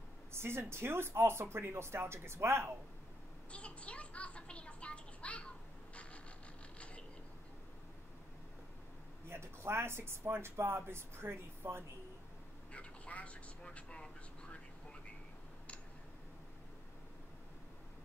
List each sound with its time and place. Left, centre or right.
0.3 s speech: right
3.5 s a sound: centre
6.8 s mechanisms: centre
9.3 s speech: right
12.7 s vehicle: left